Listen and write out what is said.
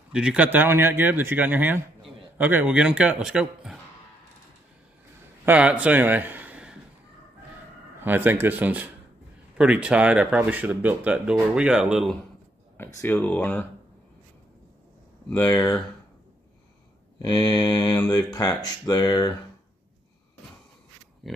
Did you cut that one yet, Gib, that you got in your hand? Okay, we'll get them cut. Let's go. All right, so anyway, I think this one's pretty tight. I probably should have built that door. We got a little, I can see a little corner there, and they've patched there.